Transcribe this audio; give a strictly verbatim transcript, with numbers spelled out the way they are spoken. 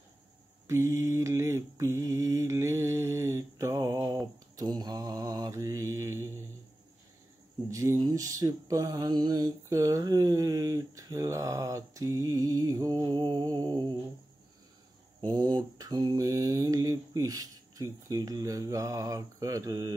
पीले पीले टॉप तुम्हारे, जींस पहन कर इठलाती हो, ओठ में लिपस्टिक लगा कर।